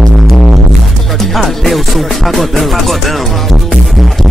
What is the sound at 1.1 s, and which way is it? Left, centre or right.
Music, centre.